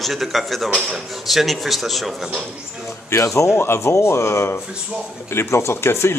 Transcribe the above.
De café dans ma ferme. C'est une infestation vraiment. Et avant, les planteurs de café, ils